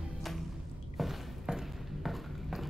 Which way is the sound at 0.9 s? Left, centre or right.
Centre.